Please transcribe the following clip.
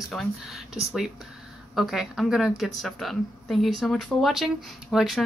Going to sleep. Okay, I'm gonna get stuff done. Thank you so much for watching. Like, share,